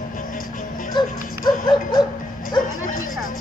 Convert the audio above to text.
Ven, chica.